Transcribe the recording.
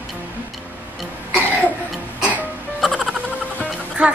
ค่ะ